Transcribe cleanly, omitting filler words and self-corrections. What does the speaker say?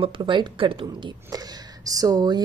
Provide कर दूँगी। सो ये।